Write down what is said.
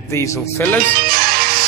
Diesel fillers.